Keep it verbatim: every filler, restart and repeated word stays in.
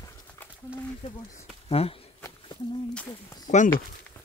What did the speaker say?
Cuando viniste vos? ¿Ah? ¿Cuándo viniste vos? ¿Cuándo?